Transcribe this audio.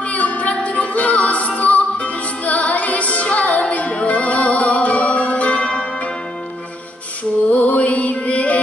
E o pranto no rosto nos deixa melhor. Foi.